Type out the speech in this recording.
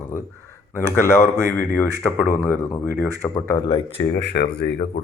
നിങ്ങൾക്കെല്ലാവർക്കും ഈ വീഡിയോ ഇഷ്ടപ്പെടുമെന്ന് കരുതുന്നു. വീഡിയോ ഇഷ്ടപ്പെട്ടാൽ ലൈക്ക് ചെയ്യുക, ഷെയർ ചെയ്യുക.